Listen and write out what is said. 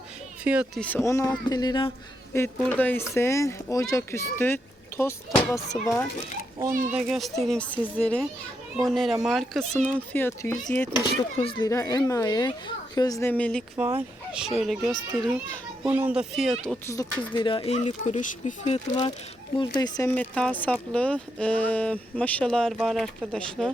Fiyatı ise 16 lira. Evet, burada ise ocaküstü tost tavası var. Onu da göstereyim sizlere. Bonera markasının fiyatı 179 lira. Emaye közlemelik var. Şöyle göstereyim. Bunun da fiyatı 39 lira 50 kuruş bir fiyatı var. Burada ise metal saplı maşalar var arkadaşlar.